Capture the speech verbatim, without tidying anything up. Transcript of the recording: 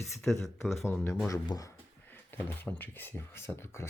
Підсвітити телефоном не можу, бо телефончик сів. Все тут красиво.